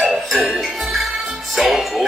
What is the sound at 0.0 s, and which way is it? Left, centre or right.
Music, centre.